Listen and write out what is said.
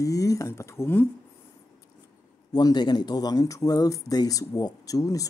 An pathum. One day ka neih tawh avangin 12 days work chu ni.